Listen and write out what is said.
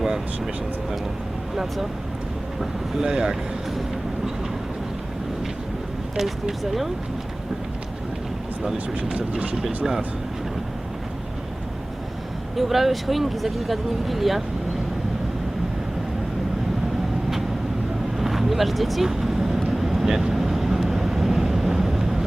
3 miesiące temu. Na co? Glejak. Tęsknisz za nią? Znaliśmy się 45 lat. Nie ubrałeś choinki, za kilka dni Wigilia. Nie masz dzieci? Nie.